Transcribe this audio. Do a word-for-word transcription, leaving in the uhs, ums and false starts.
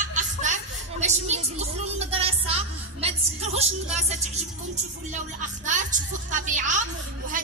أخضر باش مين تدخلوا المدرسة ما تكرهوش المدرسة، تعجبكم تشوفوا اللون الأخضر، تشوفوا الطبيعة. وهذا.